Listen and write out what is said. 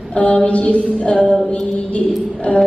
Which is we did.